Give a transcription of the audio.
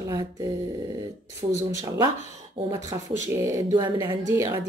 الله تفوزوا ان شاء الله، وما تخافوش، ادوها من عندي غادي.